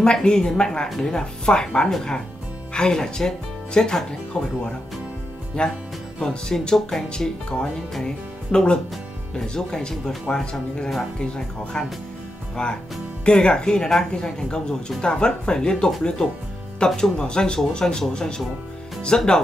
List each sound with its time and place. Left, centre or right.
0.0 s speech: centre